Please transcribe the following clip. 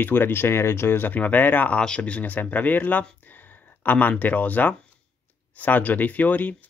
Fioritura di cenere gioiosa primavera, Ash bisogna sempre averla. Amante rosa, Saggio dei fiori,